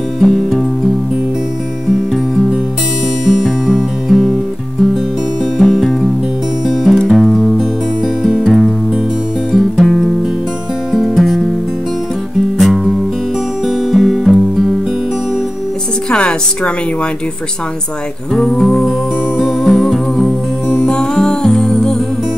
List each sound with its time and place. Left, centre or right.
0.2 s music: centre
3.3 s music: centre
6.6 s music: centre
7.2 s music: centre
12.5 s music: centre
16.1 s music: centre
18.3 s music: centre
20.8 s music: centre